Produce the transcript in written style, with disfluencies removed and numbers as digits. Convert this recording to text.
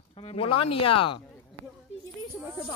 我拉你啊！